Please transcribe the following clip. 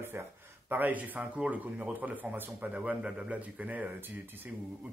Le faire. Pareil, j'ai fait un cours, le cours numéro 3 de la formation Padawan, blablabla, tu connais, tu sais où.